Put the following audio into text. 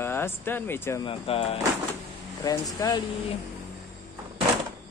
Dan meja makan. Keren sekali.